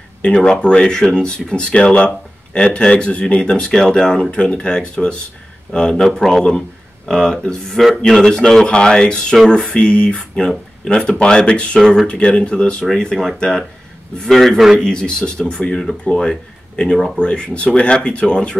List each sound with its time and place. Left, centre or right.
0.2 s a man's voice: centre
14.8 s speech: centre